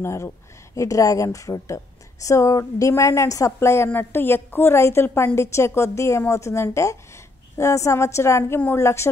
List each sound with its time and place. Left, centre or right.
0.0 s a woman's voice: left